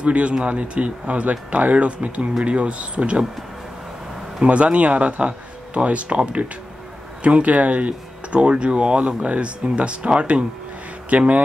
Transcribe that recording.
Videos बना ली थी। I was like tired of making videos. तो जब मज़ा नहीं आ रहा था तो I stopped it, क्योंकि I told you all of guys in the starting कि मैं।